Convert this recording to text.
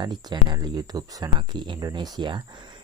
Di channel YouTube Sonaki Indonesia.